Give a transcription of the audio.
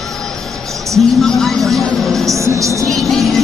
Team Idaho, 16.